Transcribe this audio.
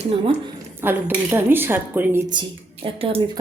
আমার আলুর দমটা আমি সার্ভ করে নিচ্ছি। একটা আমি।